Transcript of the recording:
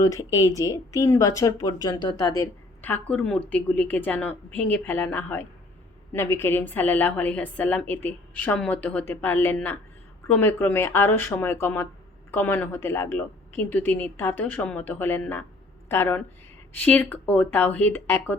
এই যে 3 বছর পর্যন্ত তাদের ঠাকুর মূর্তিগুলিকে যেন ভেঙে ফেলা না হয়। নবী করিম সাল্লাল্লাহু আলাইহি ওয়াসাল্লাম এতে সম্মত হতে পারলেন না। ক্রমে ক্রমে আরও সময় কমানো হতে লাগলো, কিন্তু তিনি তাতেও সম্মত হলেন না, কারণ শিরক ও তাওহিদ।